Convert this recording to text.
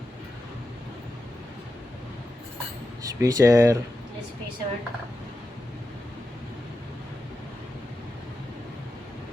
Spacer. Spacer.